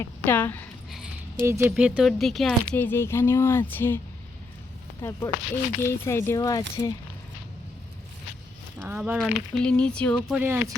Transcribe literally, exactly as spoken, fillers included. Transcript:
একটা এই যে ভেতর দিকে আছে, এই যে এখানেও আছে, তারপর এই যে এই সাইডেও আছে, আবার অনেকগুলি নিচেও পড়ে আছে।